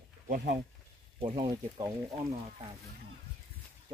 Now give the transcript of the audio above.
Puas hlau, puas hlau ces kauv ob no tas.